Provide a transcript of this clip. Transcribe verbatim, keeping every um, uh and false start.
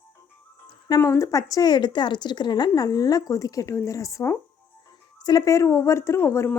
நம்ம வந்து பச்சையை எடுத்து அரைச்சிருக்கிறனால நல்லா கொதிக்கட்டும் இந்த ரசம். சில பேர் ஒவ்வொருத்தரும் ஒவ்வொரு.